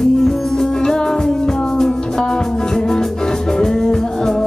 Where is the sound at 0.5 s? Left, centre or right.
Centre.